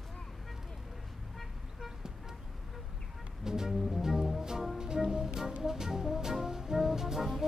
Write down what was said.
(no speech)